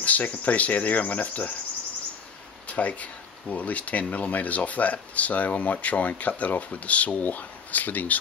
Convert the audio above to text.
The second piece out here, I'm going to have to take, well, at least 10 millimeters off that. So I might try and cut that off with the saw, the slitting saw.